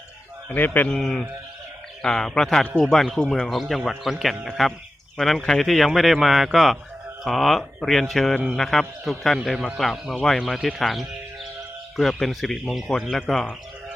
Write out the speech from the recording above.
อันนี้เป็น พระธาตุคู่บ้านคู่เมืองของจังหวัดขอนแก่นนะครับ เพราะฉะนั้นใครที่ยังไม่ได้มาก็ขอเรียนเชิญนะครับ ทุกท่านได้มากราบมาไหว้มาอธิษฐาน เพื่อเป็นสิริมงคลและก็